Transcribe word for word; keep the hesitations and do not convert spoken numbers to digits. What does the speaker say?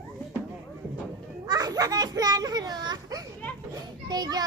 Arkadaşlar merhaba. Tekrar.